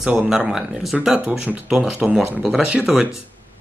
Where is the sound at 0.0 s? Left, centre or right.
Right.